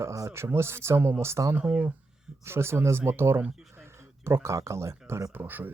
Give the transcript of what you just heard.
А чомусь в цьому мустангу щось вони з мотором прокакали, перепрошую.